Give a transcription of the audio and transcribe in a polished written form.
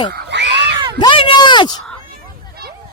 Дай мяч!